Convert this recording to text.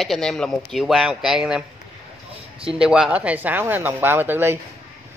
Cho anh em là 1,3 triệu một cây anh em. Shindaiwa S26 ha, nòng 34 ly.